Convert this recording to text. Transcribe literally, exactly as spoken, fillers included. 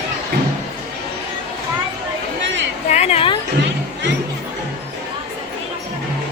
వ్యానా?